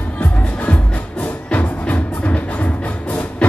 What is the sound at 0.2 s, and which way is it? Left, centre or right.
Music, left.